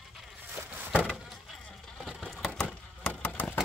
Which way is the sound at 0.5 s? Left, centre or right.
Right.